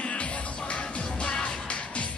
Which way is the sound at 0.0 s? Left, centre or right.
Left.